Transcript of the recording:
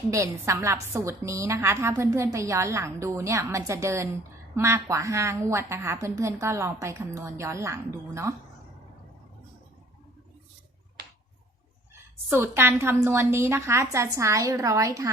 เด่นสำหรับสูตรนี้นะคะ ถ้าเพื่อนๆไปย้อนหลังดูเนี่ยมันจะเดินมากกว่า 5 งวดนะคะ เพื่อนๆก็ลองไปคำนวณย้อนหลังดูเนาะ สูตรการคำนวณนี้นะคะจะใช้ร้อย